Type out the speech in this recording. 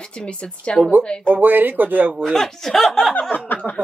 Afite imisatsi cyangwa atayifite. Ubwo Eric Ojo yavuye.